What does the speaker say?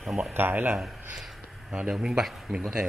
Mọi cái là đều minh bạch, mình có thể.